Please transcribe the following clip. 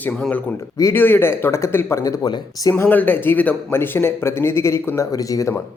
സിംഹങ്ങൾക്കുണ്ട്. വീഡിയോയുടെ തുടക്കത്തിൽ പറഞ്ഞതുപോലെ സിംഹങ്ങളുടെ ജീവിതം മനുഷ്യനെ പ്രതിനിധീകരിക്കുന്ന ഒരു ജീവിതമാണ്.